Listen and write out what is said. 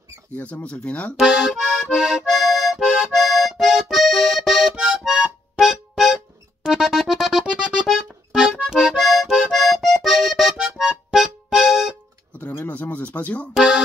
Y hacemos el final. Otra vez lo hacemos despacio.